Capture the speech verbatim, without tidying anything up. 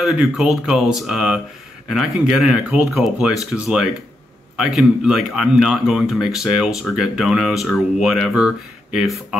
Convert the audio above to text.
Rather do cold calls, uh, and I can get in a cold call place because like I can, like, I'm not going to make sales or get donos or whatever if